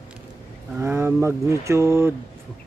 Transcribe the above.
Magnitude.